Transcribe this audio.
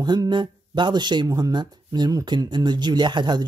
مهمة، بعض الشيء مهمة، من الممكن انه تجيب لي أحد هذا.